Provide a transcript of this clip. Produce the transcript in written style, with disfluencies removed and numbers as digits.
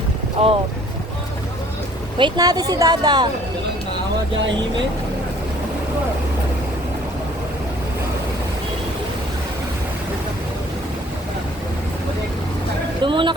Oh. Wait natin si Dada. Doon muna.